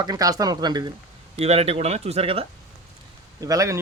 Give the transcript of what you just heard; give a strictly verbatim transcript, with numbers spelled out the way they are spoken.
పక్కన కాస్తానే ఉంటుందండి ఇది. ఈ వెరైటీ కూడా చూసారు కదా. ఇవి ఎలాగ.